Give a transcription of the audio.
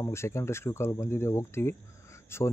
ನಮಗೆ second rescue ಕಾಲ್ ಬಂದಿದೆ, ಹೋಗ್ತೀವಿ. ಸೊ.